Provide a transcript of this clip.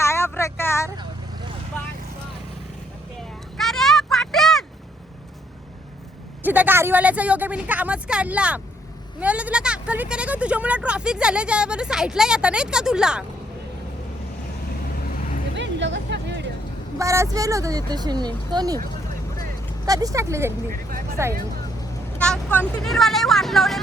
काय हा प्रकार? का रे पाटील, तिथं गाडीवाल्याचा योग्य मी कामच काढला. मी म्हणलं, तुला का अक्कल विक्कल आहे का? तुझ्या मुलं ट्रॉफिक झाले, ज्या साईडला येता नाहीत का तुला? बराच वेळ होतो तिथं मी कोणी कधीच टाकले त्यांनी साईड. कंटेनरवाले वाट लावले.